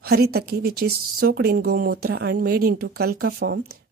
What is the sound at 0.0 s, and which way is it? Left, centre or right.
Speech, right.